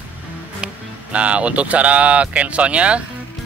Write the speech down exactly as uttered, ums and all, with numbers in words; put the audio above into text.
Nah, untuk cara cancelnya.